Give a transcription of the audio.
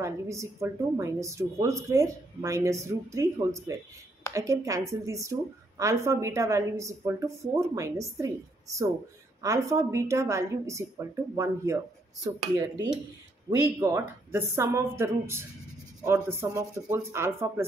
Value is equal to minus 2 whole square minus root 3 whole square. I can cancel these two. Alpha beta value is equal to 4 minus 3. So alpha beta value is equal to 1 here. So clearly we got the sum of the roots or the sum of the poles alpha plus.